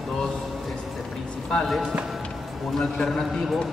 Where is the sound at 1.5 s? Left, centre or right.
Left.